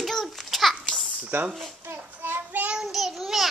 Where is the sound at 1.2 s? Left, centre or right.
Right.